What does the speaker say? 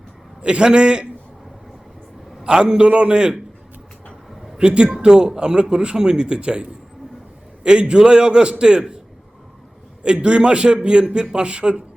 এখানে আন্দোলনের কৃতিত্ব আমরা কোনো সময় নিতে চাইনি। এই জুলাই অগস্টের এই 2 মাসে বিএনপির 500।